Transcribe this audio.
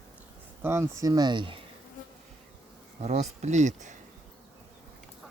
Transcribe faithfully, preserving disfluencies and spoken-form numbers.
Стан сімей. Розплід.